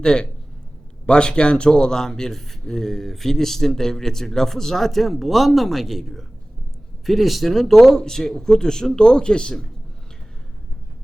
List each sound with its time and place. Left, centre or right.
0.0 s a man's voice: centre